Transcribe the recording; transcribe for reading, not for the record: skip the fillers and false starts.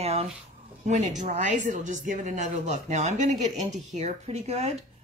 Down. When it dries, it'll just give it another look. Now I'm going to get into here pretty good.